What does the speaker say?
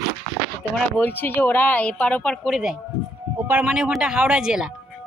তোমরা বলছো যে ওরা এপার ওপার করে দেয়, ওপার মানে ওখানটা হাওড়া জেলা।